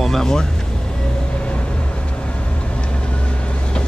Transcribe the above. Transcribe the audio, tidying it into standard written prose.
On that more.